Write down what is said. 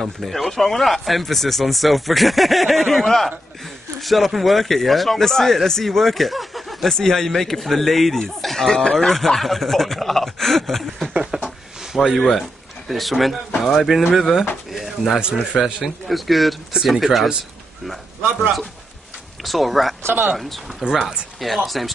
Company. Yeah, what's wrong with that? Emphasis on self-proclaimed. What's wrong with that? Shut up and work it, yeah? Let's see it. Let's see you work it. Let's see how you make it for the ladies. All right. Why are you wet? Been swimming. Oh, I've been in the river? Yeah. Nice and refreshing. It was good. Took some See any crabs? No. I saw a rat. Jones. A rat? Yeah, his name's